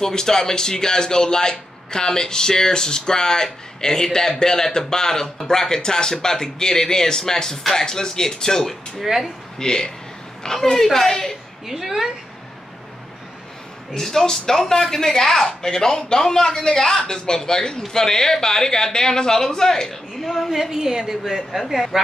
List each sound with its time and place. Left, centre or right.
0.0 s speech: left
9.0 s speech: centre
9.6 s speech: left
11.6 s speech: centre
13.9 s speech: centre
15.4 s speech: left
20.2 s a woman's voice: centre
20.7 s speech: centre